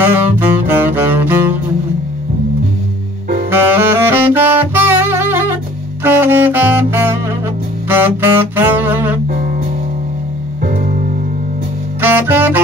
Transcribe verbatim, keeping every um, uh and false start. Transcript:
(no speech)